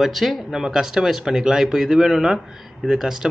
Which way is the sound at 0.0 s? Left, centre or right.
Centre.